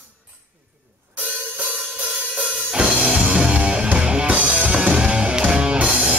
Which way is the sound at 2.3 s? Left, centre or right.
Right.